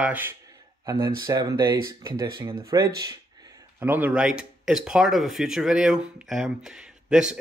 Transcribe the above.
And then 7 days conditioning in the fridge. And on the right is part of a future video. This